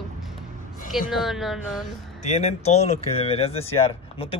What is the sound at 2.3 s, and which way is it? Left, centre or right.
Speech, centre.